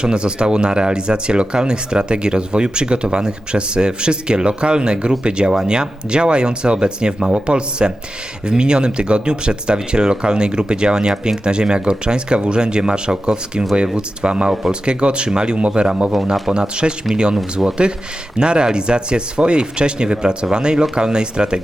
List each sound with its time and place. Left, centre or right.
0.0 s speech: right